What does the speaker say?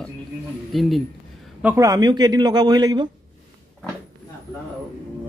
3 দিন। ন খুৰা, আমিও কেইদিন লগাবহি লাগিব? আপোনাৰ।